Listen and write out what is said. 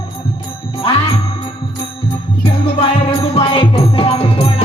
हा? गंगूबाई रंगूबाई.